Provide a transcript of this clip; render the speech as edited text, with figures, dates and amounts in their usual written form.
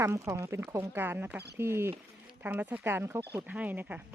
ำของเป็นโครงการนะคะ ที่ทางราชการเขาขุดให้นะคะ